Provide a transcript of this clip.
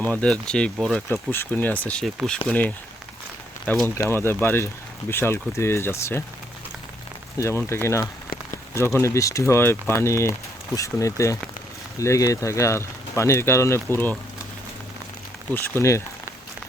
আমাদের যে বড় একটা পুষ্করিণী আছে, সেই পুষ্করিণী এবং কি আমাদের বাড়ির বিশাল ক্ষতি হয়ে যাচ্ছে। যেমনটা কিনা যখনই বৃষ্টি হয় পানি পুষ্করিণীতে লেগেই থাকে, আর পানির কারণে পুরো পুষ্করিণীর।